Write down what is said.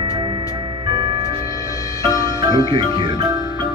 Okay, kid.